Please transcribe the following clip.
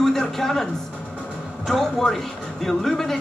With their cannons. Don't worry, the Illuminated.